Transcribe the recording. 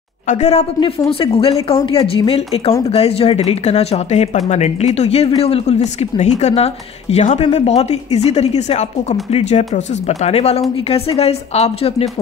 अगर आप अपने फ़ोन से गूगल अकाउंट या Gmail account guys जो है डिलीट करना चाहते हैं परमानेंटली, तो ये वीडियो बिल्कुल भी स्किप नहीं करना। यहाँ पे मैं बहुत ही इजी तरीके से आपको कंप्लीट जो है प्रोसेस बताने वाला हूँ कि कैसे गाइस आप जो अपने